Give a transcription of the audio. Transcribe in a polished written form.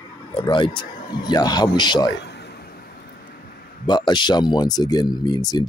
Right? Yahawashi. Ba'asham once again means in